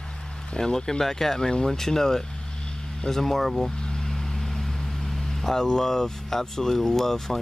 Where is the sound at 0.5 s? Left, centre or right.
Centre.